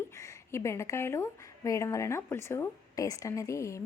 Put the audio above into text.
ఈ బెండకాయలు వేయడం వలన పులుసు టేస్ట్ అనేది ఏమి.